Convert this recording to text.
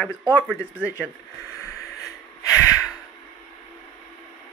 I was offered this position.